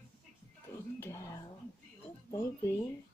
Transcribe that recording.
Good girl. Good baby.